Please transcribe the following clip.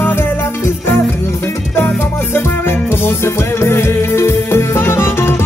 De la pista, Dios bendito, cómo se mueve, cómo se mueve.